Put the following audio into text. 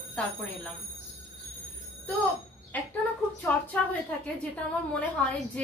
তারপরে এলাম। তো একটা না খুব চর্চা হয়ে থাকে, যেটা আমার মনে হয় যে।